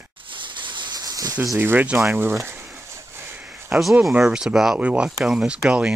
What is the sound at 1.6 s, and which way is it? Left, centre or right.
Speech, right.